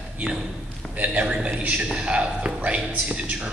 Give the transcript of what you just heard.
You know, that everybody should have the right to determine.